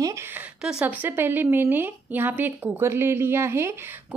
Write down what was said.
तो सबसे पहले मैंने यहाँ पे एक कुकर ले लिया है।